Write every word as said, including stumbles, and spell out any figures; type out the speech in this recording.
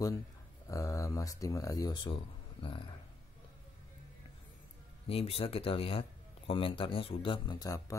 Uh, Mas Timun Adiyoso. Nah, ini bisa kita lihat komentarnya sudah mencapai.